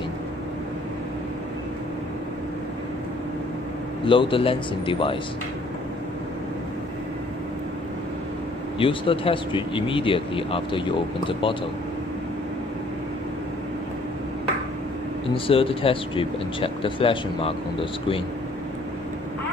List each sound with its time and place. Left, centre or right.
4.0 s speech: centre
8.7 s speech: centre
15.3 s speech: left